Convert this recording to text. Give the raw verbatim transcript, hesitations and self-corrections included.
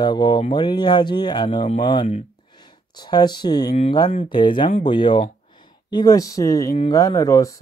하고 멀리하지 않음은 차시 인간 대장부요. 이것이 인간으로서.